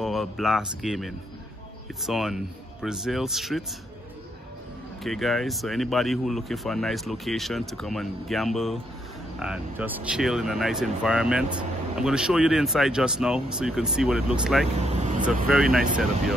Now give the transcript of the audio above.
Called Blast Gaming. It's on Brazil Street. Okay guys, so anybody who looking for a nice location to come and gamble and just chill in a nice environment, I'm going to show you the inside just now so you can see what it looks like. It's a very nice setup here.